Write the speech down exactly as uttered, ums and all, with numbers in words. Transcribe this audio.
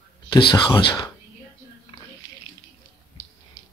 Stessa cosa.